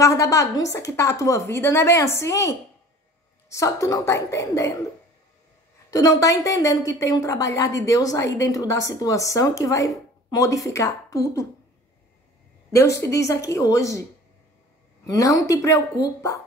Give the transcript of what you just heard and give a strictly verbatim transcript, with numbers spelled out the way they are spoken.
Causa da bagunça que tá a tua vida, não é bem assim? Só que tu não tá entendendo. Tu não tá entendendo que tem um trabalhar de Deus aí dentro da situação que vai modificar tudo. Deus te diz aqui hoje, não te preocupa.